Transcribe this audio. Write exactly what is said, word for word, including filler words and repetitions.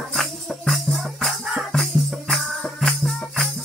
(no speech)